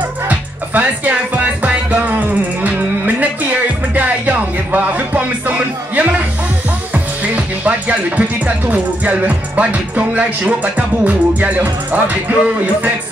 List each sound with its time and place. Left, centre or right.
0.3 s music: right
6.9 s speech: right